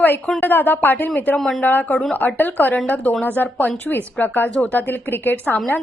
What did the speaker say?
वैकुंठदादा पाटील मित्र मंडळाकडून अटल करंडक 2025 प्रकाश झोतातील क्रिकेट सामन्यांचा.